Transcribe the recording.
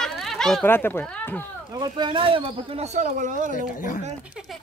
Pues espérate, pues. No golpeo a nadie, más porque una sola voladora le voy a colocar.